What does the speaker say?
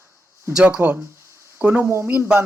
যখন কোনো মুমিন।